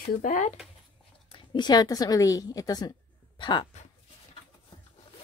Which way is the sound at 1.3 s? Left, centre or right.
Left.